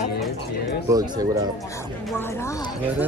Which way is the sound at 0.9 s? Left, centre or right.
Centre.